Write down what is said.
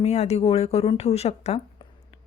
आधी गोळे करून ठेवू शकता.